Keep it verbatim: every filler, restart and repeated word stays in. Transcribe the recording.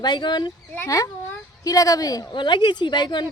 বাইগন। হ্যাঁ, কি লাগাবি? ও লাগিয়েছি বাইগন।